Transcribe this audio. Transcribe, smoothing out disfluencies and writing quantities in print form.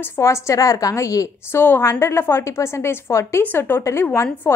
ஃபாஸ்டராக இருக்காங்க ஏ. So 100ல் 40% 40, so totally 140.